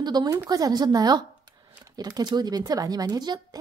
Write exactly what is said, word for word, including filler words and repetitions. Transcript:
너무 행복하지 않으셨나요? 이렇게 좋은 이벤트 많이 많이 해주셨,